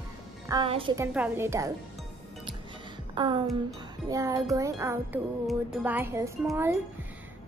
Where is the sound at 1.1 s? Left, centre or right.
Centre.